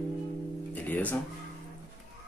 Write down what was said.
Beleza?